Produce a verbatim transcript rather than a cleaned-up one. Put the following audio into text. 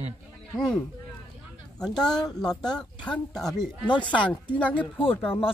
Hmm. Anda lata than ta abi non sang tinang ke phut ma.